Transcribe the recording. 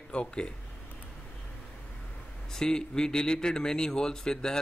OK. See, we deleted many holes with the